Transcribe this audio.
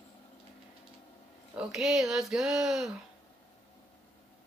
Okay, let's go.